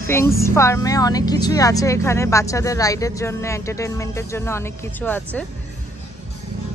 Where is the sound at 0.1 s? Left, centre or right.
Centre.